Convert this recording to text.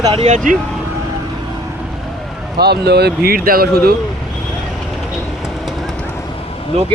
দাঁড়িয়ে আছি, সব লোক, ভিড় দেখো শুধু লোকে।